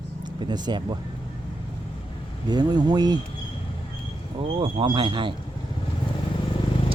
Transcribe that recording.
เป็นตาแซ่บบ่ เหลืองอุ้ยหุย โอ้หอมไห้ไห้